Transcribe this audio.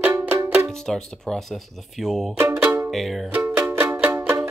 It starts the process of the fuel, air.